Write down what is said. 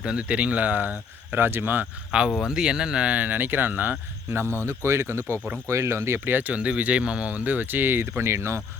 வந்து தெரியுங்களா ராஜிமா, அவள் வந்து என்ன நினைக்கிறான்னா, நம்ம வந்து கோயிலுக்கு வந்து போக போகிறோம், கோயிலில் வந்து எப்படியாச்சும் வந்து விஜய் மாமா வந்து வச்சு இது பண்ணிடணும்.